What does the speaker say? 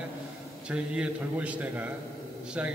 제2의 돌궐 시대가 시작이.